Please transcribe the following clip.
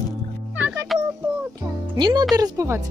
Не надо разбываться.